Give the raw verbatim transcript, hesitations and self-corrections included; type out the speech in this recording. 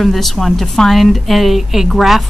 From this one to find a, a graph.